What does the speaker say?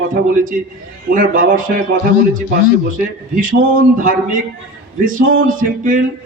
কথা বলেছি, ওনার বাবার সঙ্গে কথা বলেছি পাশে বসে। ভীষণ ধার্মিক, ভীষণ সিম্পল।